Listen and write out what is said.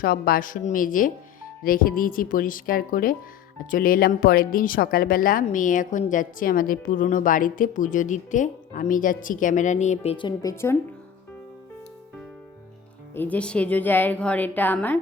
সব বাসন মেজে রেখে দিয়েছি পরিষ্কার করে। চলে এলাম পরের দিন সকালবেলা। মেয়ে এখন যাচ্ছে আমাদের পুরনো বাড়িতে পুজো দিতে, আমি যাচ্ছি ক্যামেরা নিয়ে পেছন পেছন। এই যে সেজো জায়ের ঘর এটা আমার।